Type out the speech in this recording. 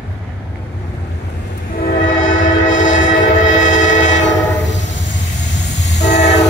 (no speech)